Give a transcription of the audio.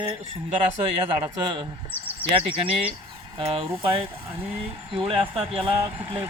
सुंदर असं या झाडाचं या ठिकाणी रूप आहे आणि पिवळे असतात. याला कुठल्याही.